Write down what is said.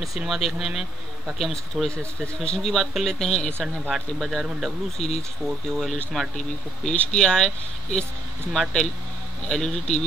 Cinema देखने में। बाकी हम इसके थोड़े से स्पेसिफिकेशन की बात कर लेते हैं। एसर ने भारतीय बाजार में W series 4K OLED smart TV को पेश किया है। इस smart LED TV।